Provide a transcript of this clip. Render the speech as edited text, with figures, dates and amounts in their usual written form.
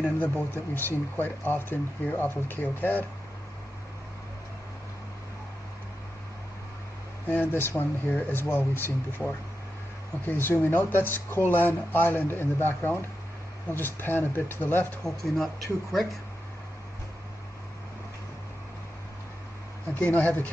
Another boat that we've seen quite often here off of Khao Kad. And this one here as well we've seen before. Okay, zooming out, that's Koh Larn Island in the background. I'll just pan a bit to the left, hopefully not too quick. Again, I have the